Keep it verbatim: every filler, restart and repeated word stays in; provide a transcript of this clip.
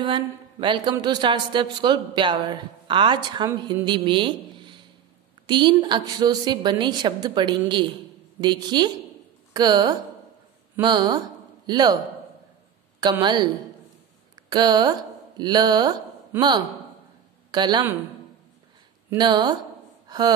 Everyone, welcome to Star Step School Beawar. आज हम हिंदी में तीन अक्षरों से बने शब्द पढ़ेंगे। देखिए, क म ल कमल, क ल म कलम, न ह।